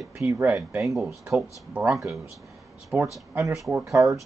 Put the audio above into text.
P Red, Bengals, Colts, Broncos. Sports underscore cards.